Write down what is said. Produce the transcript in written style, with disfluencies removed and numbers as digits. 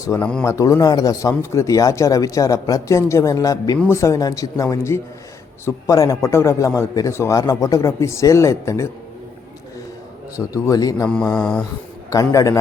So ನಮ್ಮ ತುಳುನಾಡದ ಸಂಸ್ಕೃತಿ, ಆಚಾರ ವಿಚಾರ ಪ್ರತಿಯೊಂಜವೆಲ್ಲ ಬಿಂಬಿಸವಿನ ಅಂಚಿತ್ನ ಒಂಜಿ ಸೂಪರ್ ಆಯಿನ ಫೋಟೋಗ್ರಫಿಲ ಮಲ್ಪೆರ್. ಸೊ ಆರ್ನ ಫೋಟೋಗ್ರಫಿ ಸೇಲ್ ಇತ್ತಂಡು. ಸೊ ತೂವೊಲಿ ನಮ್ಮ ಕಂಡಡ್.